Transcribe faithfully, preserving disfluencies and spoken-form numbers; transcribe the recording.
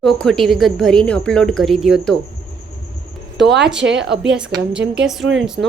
જો ખોટી વિગત ભરીને અપલોડ કરી દો તો. તો આ છે અભ્યાસક્રમ, જેમ કે સ્ટુડન્ટ્સનો.